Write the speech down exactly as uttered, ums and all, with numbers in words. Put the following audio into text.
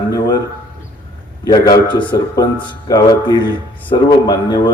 मान्यवर, या गावचे सरपंच, गावातील सर्व मान्यवर.